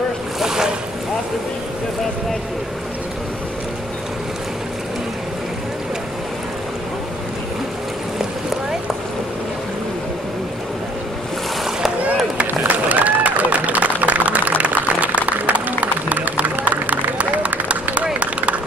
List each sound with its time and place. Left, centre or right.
0.4 s boat: centre
12.8 s run: right
18.2 s a sound: right